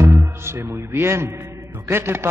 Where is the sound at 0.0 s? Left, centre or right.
Right.